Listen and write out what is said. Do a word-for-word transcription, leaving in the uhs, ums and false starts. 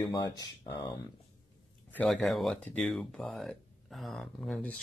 Much. Um, I feel like I have a lot to do, but um, I'm gonna just